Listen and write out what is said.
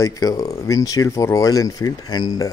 Like windshield for Royal Enfield, and